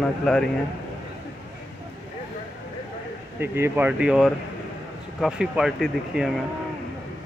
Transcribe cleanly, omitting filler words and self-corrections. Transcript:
खिला रही हैं। एक ये पार्टी और काफ़ी पार्टी दिखी हमें।